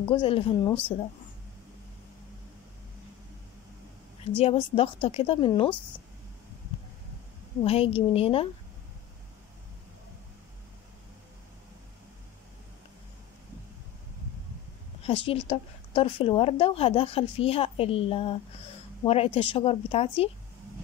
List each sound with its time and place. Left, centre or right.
0.0 s a woman's voice: centre
4.4 s a woman's voice: centre
7.6 s speech: centre
15.0 s speech: centre